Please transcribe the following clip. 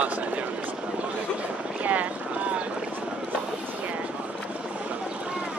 Yeah. Yeah.